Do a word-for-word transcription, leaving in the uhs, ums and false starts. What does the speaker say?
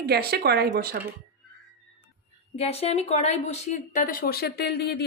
গ্যাসে কড়াই বসাবো। গ্যাসে আমি কড়াই বসিয়ে তাতে সর্ষের তেল দিয়ে।